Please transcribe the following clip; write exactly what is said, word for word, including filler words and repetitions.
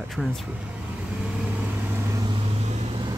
Transfer.